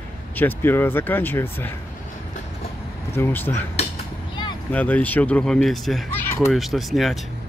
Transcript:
Часть первая заканчивается, потому что надо еще в другом месте кое-что снять.